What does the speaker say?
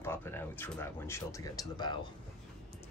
Up and out through that windshield to get to the bow.